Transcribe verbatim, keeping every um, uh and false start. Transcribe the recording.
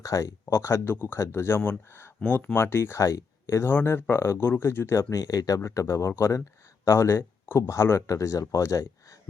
খায়, অখাদ্য কুখাদ্য যেমন মুত মাটি খায়, এ ধরনের গরুকে যদি আপনি এই ট্যাবলেটটা ব্যবহার করেন তাহলে খুব ভালো একটা রেজাল্ট পাওয়া যায়।